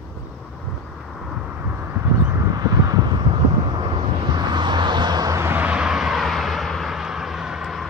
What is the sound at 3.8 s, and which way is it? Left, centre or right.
Vehicle, right.